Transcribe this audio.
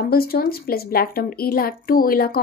Tumble stones plus black tumble ఇలా 2 ఇలా.